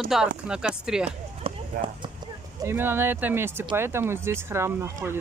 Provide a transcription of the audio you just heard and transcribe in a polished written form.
Дарк на костре. Да. Именно на этом месте, поэтому здесь храм находится.